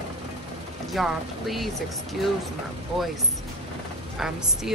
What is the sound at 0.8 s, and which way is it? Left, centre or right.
Speech, centre.